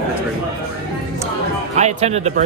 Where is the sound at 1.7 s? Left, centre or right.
Centre.